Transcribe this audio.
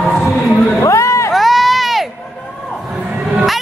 Ouais.